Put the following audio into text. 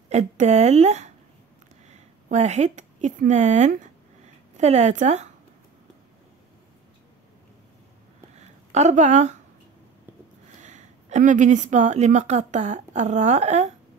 الدال 1 2 3 4. أما بالنسبة لمقاطع الراء.